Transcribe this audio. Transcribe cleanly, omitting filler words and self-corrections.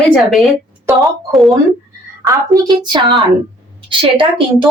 যাবে, তখন আপনি কি চান সেটা কিন্তু।